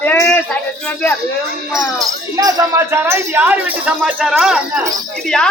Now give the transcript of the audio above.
என்ன சமாச்சாரம் இது? யார் வீட்டு சமாச்சாரம் இது? யார்?